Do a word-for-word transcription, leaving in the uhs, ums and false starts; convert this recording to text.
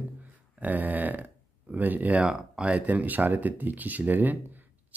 e, veya ayetlerin işaret ettiği kişilerin.